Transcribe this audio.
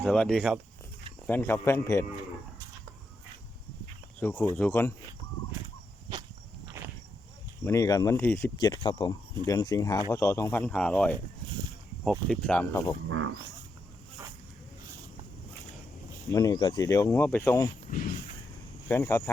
สวัสดีครับ แฟนคลับแฟนเพจ สู่คู่สู่คน มื้อนี้กันวันที่ 17 ครับผม เดือนสิงหา พ.ศ. 2563 ครับผม มื้อนี้ก็สิเดี๋ยวงัวไปส่งแฟนคลับ